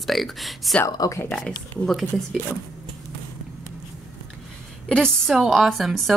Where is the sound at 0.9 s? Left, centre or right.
Left.